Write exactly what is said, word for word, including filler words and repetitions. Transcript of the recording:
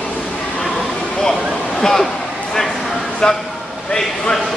Four, five, six, seven, eight, switch.